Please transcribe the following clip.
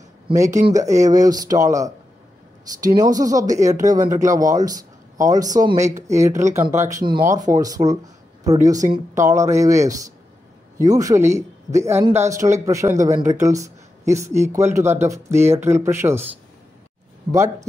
making the A waves taller. Stenosis of the atrioventricular valves also make atrial contraction more forceful, producing taller A waves. Usually, the end diastolic pressure in the ventricles is equal to that of the atrial pressures. But